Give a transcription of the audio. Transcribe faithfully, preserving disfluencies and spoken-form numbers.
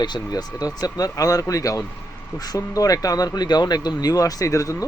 Collection viewers, এটা হচ্ছে আপনার আনারকলি গাউন, খুব সুন্দর একটা আনারকলি গাউন, একদম নিউ আসছে ঈদের জন্য।